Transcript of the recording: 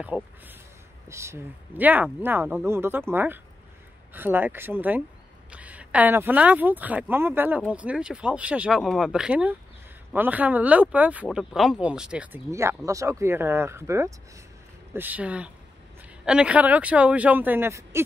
Op. Dus ja, nou dan doen we dat ook maar. Gelijk, zometeen. En dan vanavond ga ik mama bellen rond een uurtje of 5:30 zou mama beginnen. Want dan gaan we lopen voor de Brandwondenstichting. Ja, want dat is ook weer gebeurd. Dus, en ik ga er ook zo meteen even iets.